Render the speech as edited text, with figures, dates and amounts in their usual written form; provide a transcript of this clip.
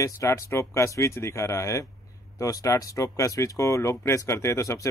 start stop का switch दिखा रहा है, तो स्टार्ट स्टॉप का स्विच को लॉन्ग प्रेस करते हैं तो सबसे